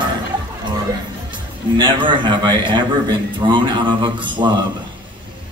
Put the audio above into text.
All right. Never have I ever been thrown out of a club.